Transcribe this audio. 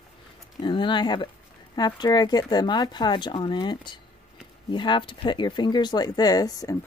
And then I have, after I get the Mod Podge on it, you have to put your fingers like this and